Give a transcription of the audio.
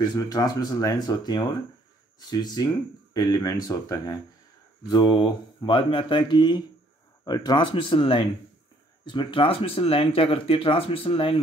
फिर इसमें transmission lines होती हैं और स्विचिंग एलिमेंट्स होता है। जो बाद में आता है कि ट्रांसमिशन लाइन, इसमें ट्रांसमिशन लाइन क्या करती है, ट्रांसमिशन लाइन।